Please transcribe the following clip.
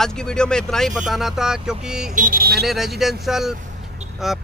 आज की वीडियो में इतना ही बताना था, क्योंकि मैंने रेजिडेंशियल।